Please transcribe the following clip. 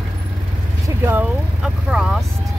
To go across.